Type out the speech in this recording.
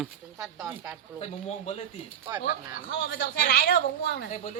ถึงขั้นตอนการปรุง ใส่มะม่วงเบิดเลยติ ก้อยผักหนาม เขาว่าไม่ต้องใส่หลายเด้อบักม่วงน่ะ ใส่เบิดเลย